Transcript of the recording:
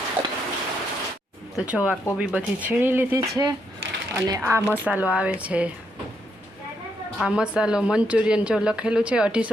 તો જો આ કોબી બધી છીણી લીધી છે અને આ મસાલો આવે છે. આ મસાલો મંચુરિયન જો લખેલું છે, 250.